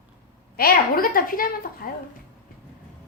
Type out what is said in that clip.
에라 모르겠다. 피달면서 가요.